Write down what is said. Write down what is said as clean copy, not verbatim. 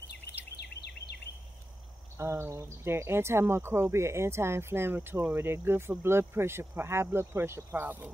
They're antimicrobial, anti-inflammatory. They're good for blood pressure, high blood pressure problems.